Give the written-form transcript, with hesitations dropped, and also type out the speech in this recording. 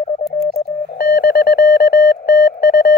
Are you still there?